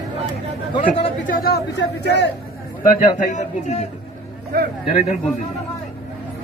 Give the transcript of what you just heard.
थोड़ा थोड़ा पीछे हो जाओ, पीछे पीछे। सर जरा था इधर बोल दीजिए, जरा इधर बोल दीजिए।